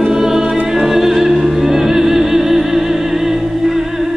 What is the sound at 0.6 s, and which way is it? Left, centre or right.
Opera, centre.